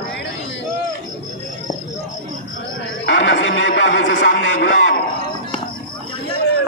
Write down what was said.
और नसीम एक बार फिर से सामने गुलाब।